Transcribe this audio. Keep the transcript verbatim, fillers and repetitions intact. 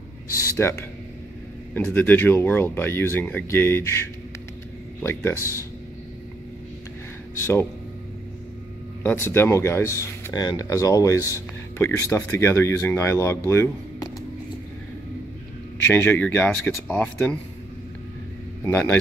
Step into the digital world by using a gauge like this. So that's a demo, guys, and as always, put your stuff together using Nylog Blue. Change out your gaskets often, and that nice